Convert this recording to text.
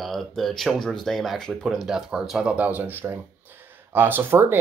the children's name actually put in the death card. So I thought that was interesting. So Ferdinand.